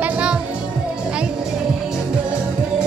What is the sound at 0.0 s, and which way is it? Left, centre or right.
Music, centre.